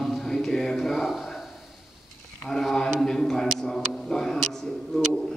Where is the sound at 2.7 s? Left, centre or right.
Centre.